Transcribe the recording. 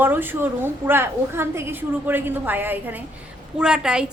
বড় শোরুম, পুরা ওখান থেকে শুরু করে কিন্তু ভাইয়া এখানে পুরাটাই।